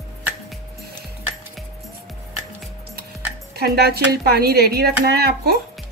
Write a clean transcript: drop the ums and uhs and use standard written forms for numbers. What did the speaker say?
ठंडा चिल पानी रेडी रखना है आपको।